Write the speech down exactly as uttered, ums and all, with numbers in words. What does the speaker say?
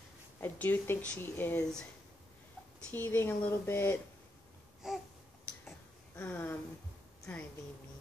I do think she is teething a little bit. Um, hi, baby.